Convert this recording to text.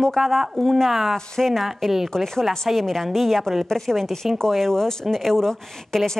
Convocada una cena en el Colegio La Salle Mirandilla por el precio de 25 euros que les